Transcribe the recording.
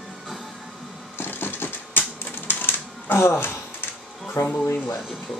Crumbly Laboratory.